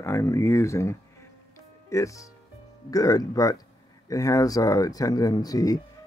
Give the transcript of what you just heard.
I'm using. It's good, but it has a tendency